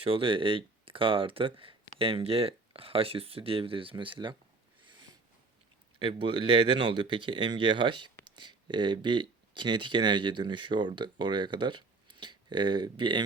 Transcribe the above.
Oluyor ya, EK artı MG H üssü diyebiliriz mesela. Bu L'de ne oluyor peki? MGH bir kinetik enerjiye dönüşüyor orada, oraya kadar. Bir.